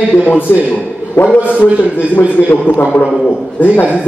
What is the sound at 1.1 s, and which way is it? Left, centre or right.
Speech, left.